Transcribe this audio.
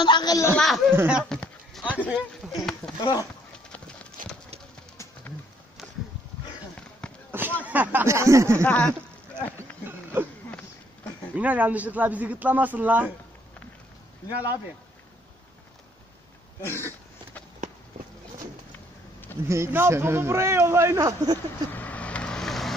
Akıllı lan. Ünal yanlışlıkla bizi gıtlamasın la. Ünal abi. Ünal topu buraya yolla Ünal.